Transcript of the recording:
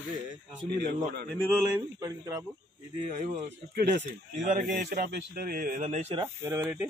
Sunil yellow. ఎన్ని రోజులు అయింది ఇప్పటికి క్రాప్? ఇది 50 డేస్ అయింది. ఇదివరకు ఏ క్రాప్ వేసింటారు? ఏదైనా వేసిరా వేరే వెరైటీ?